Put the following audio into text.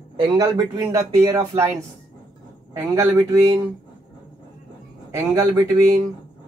Angle between the pair of lines, angle between